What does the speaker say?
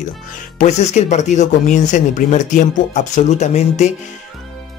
Pues es que el partido comienza en el primer tiempo absolutamente.